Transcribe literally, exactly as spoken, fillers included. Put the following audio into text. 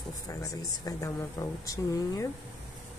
For fazer, você vai dar uma voltinha.